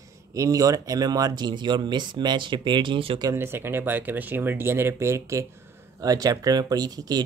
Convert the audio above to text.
In your MMR genes, your mismatch repair genes, जो कि हमने second year biochemistry में DNA repair के चैप्टर में पढ़ी थी कि।